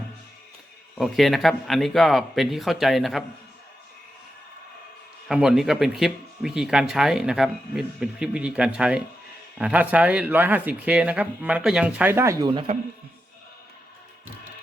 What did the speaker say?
โอเคนะครับ อันนี้ก็เป็นที่เข้าใจนะครับ ทั้งหมดนี้ก็เป็นคลิปวิธีการใช้นะครับ เป็นคลิปวิธีการใช้ ถ้าใช้ 150K นะครับ มันก็ยังใช้ได้อยู่นะครับ